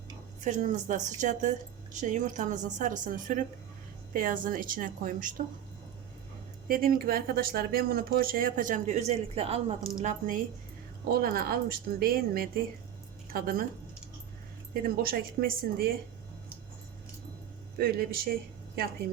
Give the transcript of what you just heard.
Fırınımız da sıcadı. Şimdi yumurtamızın sarısını sürüp beyazını içine koymuştuk. Dediğim gibi arkadaşlar, ben bunu poğaça yapacağım diye özellikle almadım labneyi. Oğlana almıştım, beğenmedi tadını. Dedim boşa gitmesin diye böyle bir şey yapayım.